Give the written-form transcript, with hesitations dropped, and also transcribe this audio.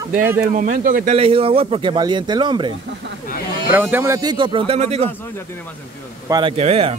Desde el momento que te ha elegido a vos, porque es valiente el hombre. Preguntémosle a Tico, preguntémosle a Tico. Ya tiene más sentido. Para que vea.